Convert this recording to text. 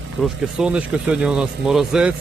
Трошки сонечко, сьогодні у нас морозець.